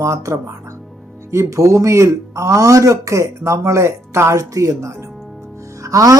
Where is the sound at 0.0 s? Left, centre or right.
Right.